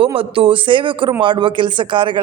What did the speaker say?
ಮತ್ತು ಸೇವಕರು ಮಾಡುವ ಕೆಲಸ ಕಾರ್ಯಗಳ.